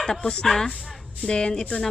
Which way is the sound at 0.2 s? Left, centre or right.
Left.